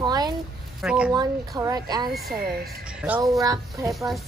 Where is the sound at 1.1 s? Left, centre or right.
Centre.